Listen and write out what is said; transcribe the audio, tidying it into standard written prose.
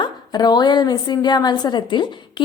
Royal miss India മത്സരത്തിൽ.